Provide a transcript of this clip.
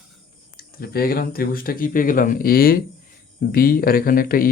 তাহলে পেয়ে গেলাম ত্রিভুজটা কি পেয়ে গেলাম? এ বি আর এখানে একটা ই।